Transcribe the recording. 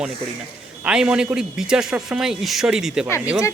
মনে করি না। আমি মনে করি বিচার সবসময় ঈশ্বরই দিতে পারেন এবং। বিচার।